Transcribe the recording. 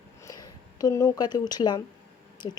তো নৌকাতে উঠলাম। একটু।